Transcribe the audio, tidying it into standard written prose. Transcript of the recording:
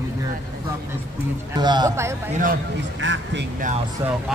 Here from this beach. You know, he's acting now, so.